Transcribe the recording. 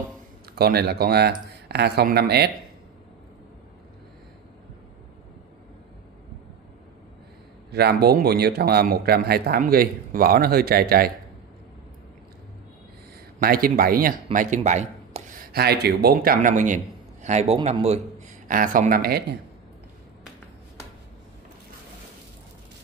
Con này là con A05S. RAM 4 bộ nhớ trong 128 GB, vỏ nó hơi trầy trầy. Máy 97 nha, máy 97. 2.450.000, 2450, A05S nha.